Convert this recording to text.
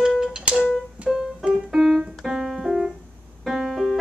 (no speech)